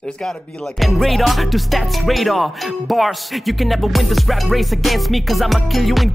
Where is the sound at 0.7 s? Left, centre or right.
Centre.